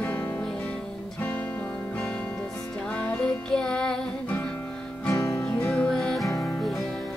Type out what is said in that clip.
The wind, wanting to start again. Do you ever feel?